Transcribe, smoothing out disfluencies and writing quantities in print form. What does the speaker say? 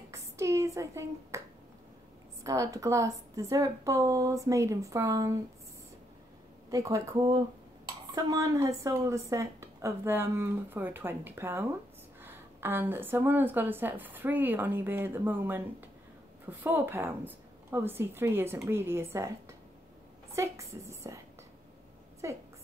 60s, I think. Scalloped glass dessert bowls made in France. They're quite cool. Someone has sold a set of them for £20, and someone has got a set of three on eBay at the moment for £4. Obviously three isn't really a set. Six is a set. Six.